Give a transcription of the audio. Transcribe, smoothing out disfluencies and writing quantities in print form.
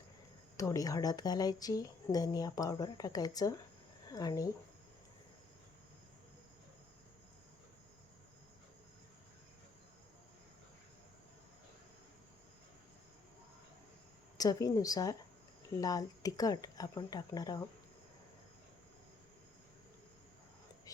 थोडी हळद घालायची, धनिया पावडर टाकायचं आणि चवीनुसार लाल तिखट आपण टाकणार आहोत.